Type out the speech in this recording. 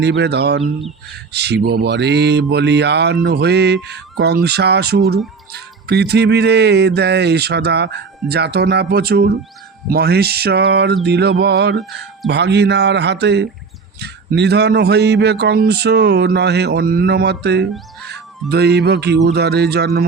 নিবেদন। শিববরে বলিয়ান হয়ে কংসাসুর, পৃথিবীরে দেয় সদা যাতনা প্রচুর। মহেশ্বর দিলবর ভাগিনার হাতে, নিধন হইবে কংস নহে অন্য মতে। দৈবকী উদরে জন্ম।